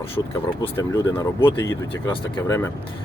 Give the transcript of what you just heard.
Маршрутка пропустимо, люди на роботи їдуть, якраз таке время.